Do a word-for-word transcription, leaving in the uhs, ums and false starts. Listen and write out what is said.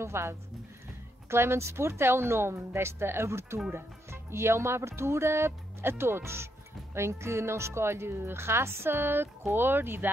Renovado. Clementspoort é o nome desta abertura e é uma abertura a todos, em que não escolhe raça, cor, idade.